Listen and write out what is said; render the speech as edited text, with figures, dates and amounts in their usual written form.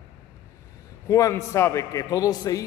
Juan sabe que todo se